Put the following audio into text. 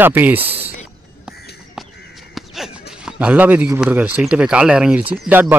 Piece நல்லாவே தூக்கி போட்டிருக்காரு. ஸ்ட்ரைட்டாகவே காலில் இறங்கிருச்சு. Dot ball.